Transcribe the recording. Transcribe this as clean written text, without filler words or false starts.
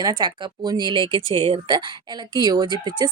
ചക്കപ്പൂഞ്ഞിയിലേക്ക് ചേർത്ത് ഇളക്കി യോജിപ്പിച്ച്.